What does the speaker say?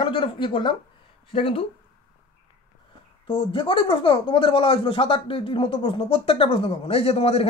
জন্য ইয়ে করলাম সেটা কিন্তু। তো যে কটি প্রশ্ন তোমাদের বলা হয়েছিল 7-8টির মতো প্রশ্ন, প্রত্যেকটা প্রশ্ন কমন। এই যে তোমাদের।